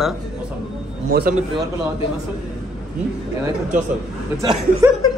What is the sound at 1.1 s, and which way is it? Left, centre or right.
Speech, right.